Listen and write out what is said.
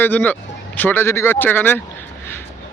জন্য ছোটাছুটি করছে এখানে।